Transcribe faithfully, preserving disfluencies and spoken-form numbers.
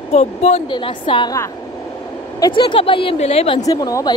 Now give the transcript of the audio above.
Kobondela Sara, etikaka bayembela ye banzembo na bango.